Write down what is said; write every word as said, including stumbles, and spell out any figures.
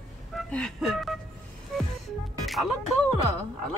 I look cool though. I look